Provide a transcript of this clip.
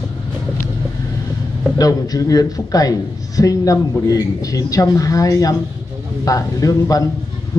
Đồng chí Nguyễn Phúc Cảnh sinh năm 1925 tại Lương Văn,